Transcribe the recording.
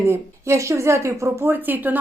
Якщо взяти в пропорції, то